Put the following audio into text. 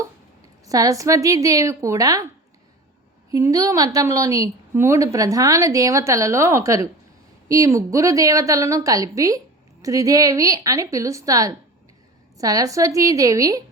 సరస్వతీదేవి కూడా హిందూ మతంలోని మూడు ప్రధాన దేవతలలో ఒకరు. ఈ ముగ్గురు దేవతలను కలిపి త్రిదేవి అని పిలుస్తారు. సరస్వతీదేవి.